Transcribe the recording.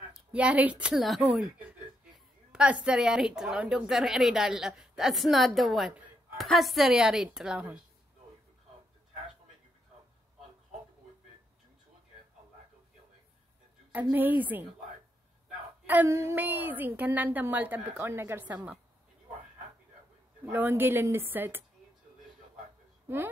ያሬድ ጥላሁን፣ ፓስተር ያሬድ ጥላሁን፣ ዶክተር ያሬድ አለ። That's not the one. ፓስተር ያሬድ ጥላሁን። No, you become detached from it. You become uncomfortable with it due to, again, a lack of healing and due to Amazing. your life. Now, Amazing። ከእናንተ የማልጠብቀውን ነገር ሰማሁ። and you are happy that way, ለወንጌል እንሰጥ። continue to live your life as you